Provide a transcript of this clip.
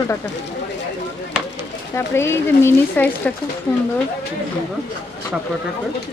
টাকা। তারপরে এই যে মিনি সাইজটা খুব সুন্দর, খুব সুন্দর শাপলা টাইপের।